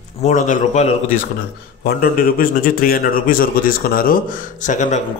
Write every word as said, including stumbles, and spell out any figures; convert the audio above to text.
మూడు వందల రూపాయల వరకు తీసుకున్నారు. One twenty rupees నుంచి three hundred rupees వరకు తీసుకున్నారు సెకండ్ రకం.